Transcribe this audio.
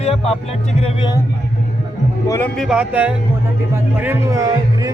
आहे, पापलेटची ग्रेव्ही आहे, कोलंबी भात आहे, ग्रीन ग्रीन.